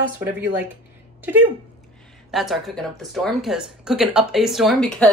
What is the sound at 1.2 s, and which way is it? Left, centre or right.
A woman's voice, centre.